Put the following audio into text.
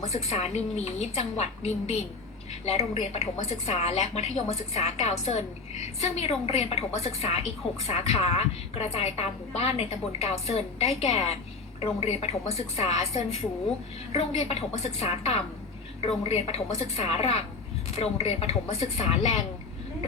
ศึกษานิมหมี จังหวัดนินบิน และโรงเรียนประถมศึกษาและมัธยมศึกษากาวเซิน ซึ่งมีโรงเรียนประถมศึกษาอีก 6 สาขา กระจายตามหมู่บ้านในตำบลกาวเซิน ได้แก่ โรงเรียนประถมศึกษาเซินฝู โรงเรียนประถมศึกษาต่ำ โรงเรียนประถมศึกษาหลัง โรงเรียนประถมศึกษาแลง